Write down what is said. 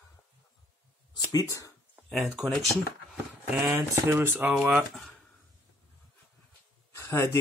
Speed and connection. And here is our HD.